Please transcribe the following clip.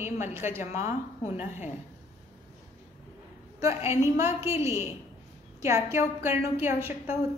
मल का जमा होना है। तो एनिमा के लिए क्या क्या उपकरणों की आवश्यकता होती?